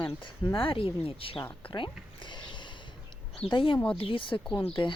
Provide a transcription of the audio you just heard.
На рівні чакри. Даємо 2 секунди.